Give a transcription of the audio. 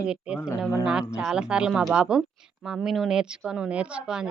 పెట్టేసిండు. నాకు చాలాసార్లు మా బాబు, మమ్మీ నువ్వు నేర్చుకో, నువ్వు నేర్చుకో అని.